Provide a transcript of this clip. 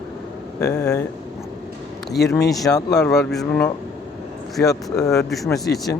20 inç jantlar var. Biz bunu fiyat düşmesi için.